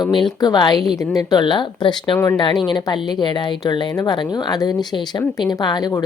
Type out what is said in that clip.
Milk വായിലിരുന്നിട്ടുള്ള പ്രശ്നം കൊണ്ടാണ് ഇങ്ങനെ പല്ല് കേടായിട്ടുള്ളതെന്ന് പറഞ്ഞു. അതിന് ശേഷം പിന്നെ പാല്.